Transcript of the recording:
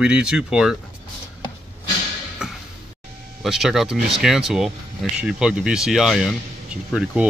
OBD2 port. Let's check out the new scan tool. Make sure you plug the VCI in, which is pretty cool.